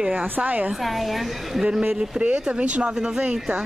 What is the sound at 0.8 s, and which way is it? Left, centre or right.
Speech, centre.